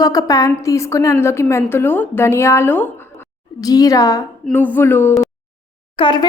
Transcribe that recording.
ఒక ప్యాన్ తీసుకొని అందులోకి మెంతులు, ధనియాలు, జీరా, నువ్వులు, కరివే.